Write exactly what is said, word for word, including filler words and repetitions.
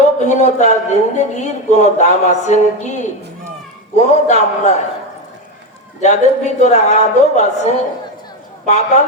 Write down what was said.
আদবহীনতা জিন্দেগির কোনো দাম আছেন কি? কোনো দাম নাই। যাদের ভিতরে আদব আছে, পাতাল।